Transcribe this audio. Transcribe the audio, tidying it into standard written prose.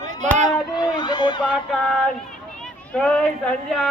มาที่สมุทรปราการ เคยสัญญา